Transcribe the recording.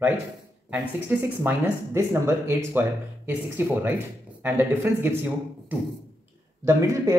Right? And 66 minus this number 8 square is 64, right? And the difference gives you 2. The middle pair.